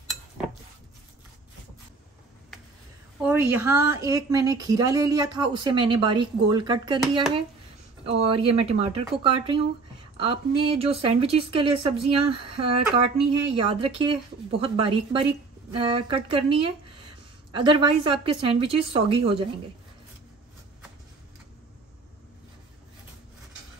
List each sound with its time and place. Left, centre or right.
3.2 s a woman's voice: centre